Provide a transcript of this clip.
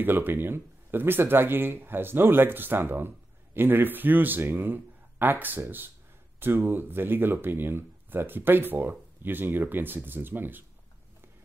Legal opinion that Mr. Draghi has no leg to stand on in refusing access to the legal opinion that he paid for using European citizens' monies.